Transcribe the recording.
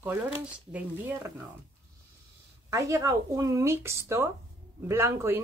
Colores de invierno. Ha llegado un mixto blanco y